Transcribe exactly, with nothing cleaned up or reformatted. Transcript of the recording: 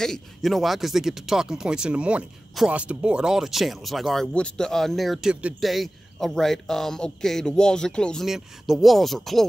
Hate. You know why? Because they get the talking points in the morning, across the board, all the channels. Like, all right, what's the uh, narrative today? All right, um, okay, the walls are closing in. The walls are closing.